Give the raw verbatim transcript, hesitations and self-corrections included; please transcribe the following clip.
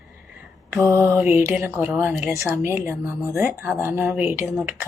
ഇപ്പോൾ വീഡിയോ എല്ലാം കുറവാണല്ലേ, സമയമില്ല ഒന്നാമത്, അതാണ് വീഡിയോ ഒന്നും എടുക്കാൻ.